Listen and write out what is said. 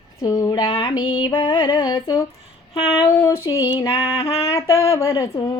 चुडा मी बरचू, हाऊशीना हात बरचू.